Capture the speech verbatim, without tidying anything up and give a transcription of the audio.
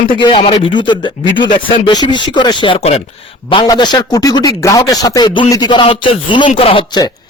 থেকে আমার এই ভিডিওতে ভিডিও দেখছেন, বেশি বেশি করে শেয়ার করেন। বাংলাদেশের কোটি কোটি গ্রাহকের সাথে দুর্নীতি করা হচ্ছে, জুলুম করা হচ্ছে।